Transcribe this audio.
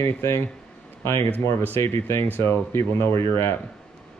Anything. I think it's more of a safety thing so people know where you're at.